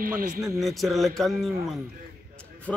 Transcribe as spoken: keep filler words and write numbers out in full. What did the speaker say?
Man, is net natural, ek kan nie, man.